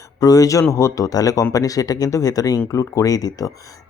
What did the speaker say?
প্রয়োজন হতো তাহলে কোম্পানি সেটা কিন্তু ভেতরে ইনক্লুড করেই দিত।